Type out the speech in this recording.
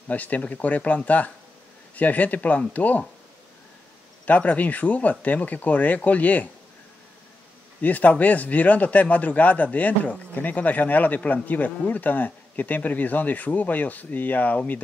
Nós temos que correr plantar. Se a gente plantou, tá para vir chuva, temos que correr colher. Isso talvez virando até madrugada dentro, que nem quando a janela de plantio é curta, né? Que tem previsão de chuva e a umidade.